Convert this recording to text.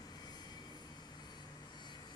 (no speech)